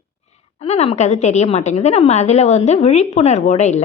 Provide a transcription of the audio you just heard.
ஆனால் நமக்கு அது தெரிய மாட்டேங்குது. நம்ம அதில் வந்து விழிப்புணர்வோடு இல்லை.